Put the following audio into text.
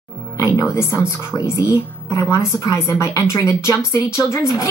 I know this sounds crazy, but I want to surprise him by entering the Jump City Children's